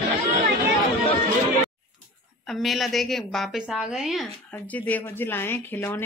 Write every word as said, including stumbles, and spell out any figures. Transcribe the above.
अब मेला देखे वापस आ गए हैं। अब जी देखो जी लाए हैं खिलौने।